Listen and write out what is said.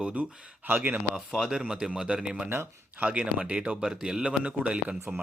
ಹಾಗೆ ನಮ್ಮ ಫಾದರ್ ಮತ್ತು ಮದರ್ ನೇಮನ್ನು, ಹಾಗೆ ನಮ್ಮ date of birth ಎಲ್ಲವನ್ನು ಕೂಡ ಇಲ್ಲಿ ಕನ್ಫರ್ಮ್.